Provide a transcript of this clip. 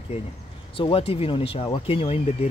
Kenya. So What If inaonyesha Wakenya waimbe the